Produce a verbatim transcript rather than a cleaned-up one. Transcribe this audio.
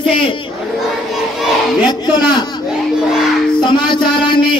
వ్యక్తుల సమాచారాన్ని.